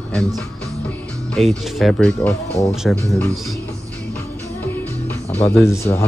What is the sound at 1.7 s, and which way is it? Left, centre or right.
Speech, centre.